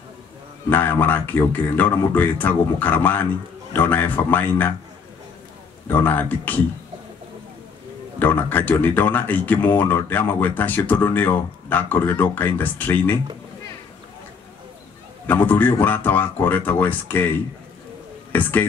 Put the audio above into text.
Na aya marakĩũkire, ndona mũndũ wĩtagwo Mũkaramani, ndona Eva Maina, ndona Ndiki, ndona Kajoni, ndona aingĩ mũno. Ndamagweta acio tondũ nĩo ndakorire ndoka industry-inĩ. Na mũthuri ũyũ mũrata wakwa ũretagwo SK. SK.